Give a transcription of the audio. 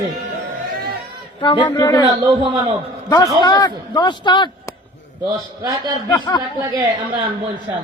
নেত্রকোনা লৌহ মানব। 10 লাখ, 10 লাখ। 10 লাখ আর 20 লাখ লাগে আমরা আনবো ইনশাআল্লাহ।